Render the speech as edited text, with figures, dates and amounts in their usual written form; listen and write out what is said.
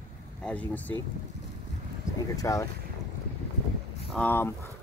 As you can see, it's anchor trolley.